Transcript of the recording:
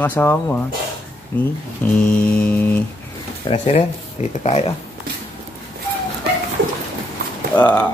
Asawa mo, ha? Tara, Siren. Dito tayo.